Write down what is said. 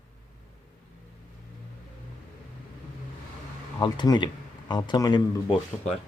6 milim. 6 milim bir boşluk var.